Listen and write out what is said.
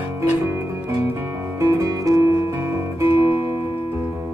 (no speech)